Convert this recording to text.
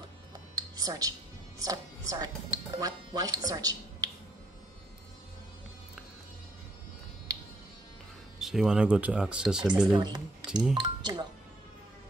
Search. Search. Search. What? Search. So you want to go to accessibility. General.